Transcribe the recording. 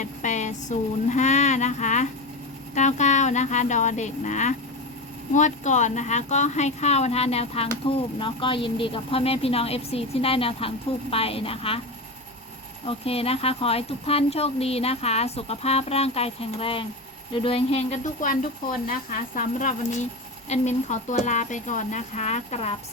8805 นะคะ 99 นะคะ ดอเด็กนะ งวดก่อนนะคะ ก็ให้เข้านะคะแนวทางทูบเนาะก็ยินดีกับพ่อแม่พี่น้อง FC ที่ได้แนวทางทูบไปนะคะ โอเคนะคะ ขอให้ทุกท่านโชคดีนะคะ สุขภาพร่างกายแข็งแรงรวยๆเฮงๆกันทุกวันทุกคนนะคะสำหรับวันนี้แอดมินขอตัวลาไปก่อนนะคะกราบ